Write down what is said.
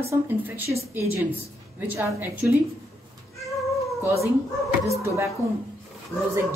Some infectious agents which are actually causing this tobacco mosaic.